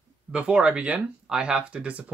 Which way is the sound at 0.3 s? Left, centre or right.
Centre.